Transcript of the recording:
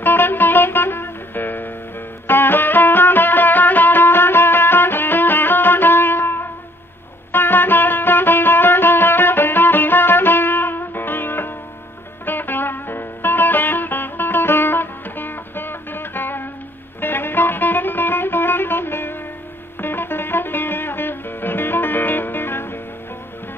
(no speech)